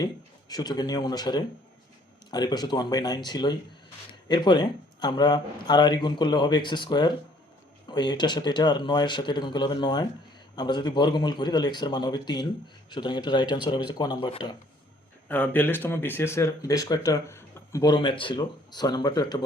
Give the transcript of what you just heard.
সূচকের নিয়ম অনুসারে। আর এ পাশে তো 1/9 ছিলই। এরপরে আমরা আর আর গুণ করলে হবে এক্স স্কোয়ার, ওই এটার সাথে এটা, আর নয়ের সাথে এটা গুণ করলে হবে 9। আমরা যদি বর্গমূল করি তাহলে এক্সের মান হবে 3। সুতরাং এটা রাইট অ্যান্সার হবে যে ক নাম্বারটা। 42তম বিসিএস এর বেশ কয়েকটা বড় ম্যাথ ছিল, 6 নাম্বারটা একটা।